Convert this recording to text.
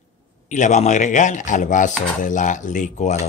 Y la vamos a agregar al vaso de la licuadora.